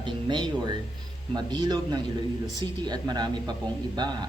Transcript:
Mayor Mabilog ng Iloilo City at marami pa pong iba.